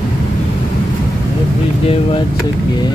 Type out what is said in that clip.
Every day once again.